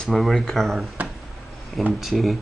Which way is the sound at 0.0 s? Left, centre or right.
Centre.